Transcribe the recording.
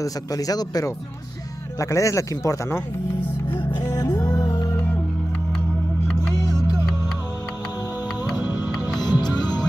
Desactualizado, pero la calidad es la que importa, ¿no?